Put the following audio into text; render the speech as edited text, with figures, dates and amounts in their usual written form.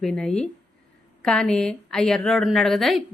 పోయినాయి. కానీ ఆ ఎర్రోడు ఉన్నాడు కదా,